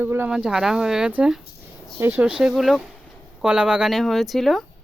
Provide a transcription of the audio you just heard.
এগুলো আমার ঝাড়া হয়ে গেছে। এই সর্ষেগুলো কলা বাগানে হয়েছিল।